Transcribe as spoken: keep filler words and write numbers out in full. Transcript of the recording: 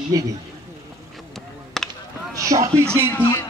ये गेंद short pitch गेंद थी।